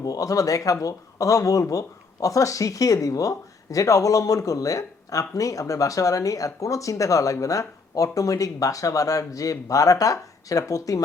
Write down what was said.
অথবা দেখাবো অথবা বলবো অথবা শিখিয়ে দিব, যেটা অবলম্বন করলে আপনি আপনার বাসা ভাড়া নিয়ে আর কোনো চিন্তা করা লাগবে না। অটোমেটিক বাসা ভাড়ার যে ভাড়াটা সেটা প্রতি